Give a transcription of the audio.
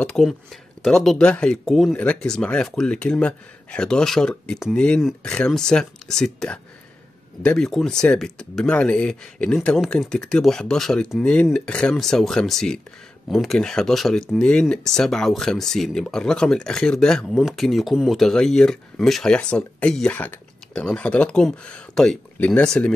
حضراتكم التردد ده هيكون، ركز معايا في كل كلمة، 11 2 5 6. ده بيكون ثابت. بمعنى إيه؟ ان انت ممكن تكتبه 11 2 55، ممكن 11 2 57، يبقى الرقم الأخير ده ممكن يكون متغير، مش هيحصل اي حاجة. تمام حضراتكم؟ طيب للناس اللي